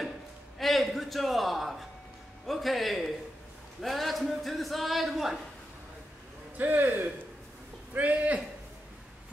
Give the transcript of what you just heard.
8. Good job. Okay, let's move to the side. 1, 2, 3.